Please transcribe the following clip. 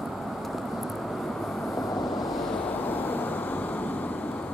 (no speech)